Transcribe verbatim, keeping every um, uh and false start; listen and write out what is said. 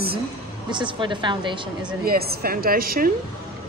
This is for the foundation, isn't it? Yes, foundation.